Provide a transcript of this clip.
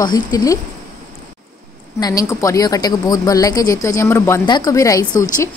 କହିଥିଲି, ନାନୀଙ୍କୁ ପରିବା କାଟିବାକୁ ବହୁତ ଭଲ ଲାଗେ। ଯେହେତୁ ଆଜି ଆମର ବନ୍ଧାକୋବି ରାଇସ୍ ହେଉଛି।